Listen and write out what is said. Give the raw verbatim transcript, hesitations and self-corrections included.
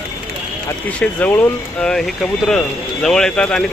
अतिशय जवळून अ, हे कबूतर जवळ येतात आणि.